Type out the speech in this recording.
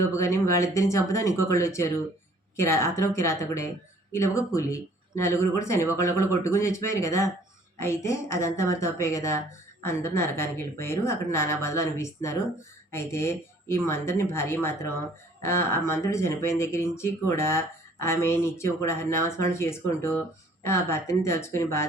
లోపుగానే వాళ్ళిద్దరిని చంపుదాని ఇంకొకళ్ళు వచ్చారు. అతను కిరాతకుడే. ఈ లోపుగా పులి. నలుగురు కూడా ఒకళ్ళొకళ్ళు కొట్టుకుని చచ్చిపోయారు కదా. అయితే అదంతా మరి తప్పే కదా. అందరూ నరకానికి వెళ్ళిపోయారు. అక్కడ నానా బాధలు అనిపిస్తున్నారు. అయితే ఈ మందరిని భార్య మాత్రం ఆ మంత్రుడు చనిపోయిన దగ్గర నుంచి కూడా ఆమె నిత్యం కూడా హరినామస్మరణ చేసుకుంటూ ఆ భర్తని తలుచుకుని బాధ.